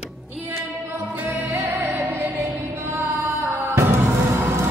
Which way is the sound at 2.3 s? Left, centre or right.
Right.